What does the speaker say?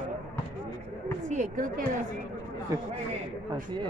Sí, creo que era así. Así es.